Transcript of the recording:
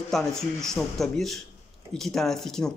Tanesi 3.1, 2 tanesi 2.